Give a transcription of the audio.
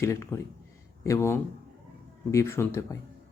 Select করি এবং beep শুনতে পাই।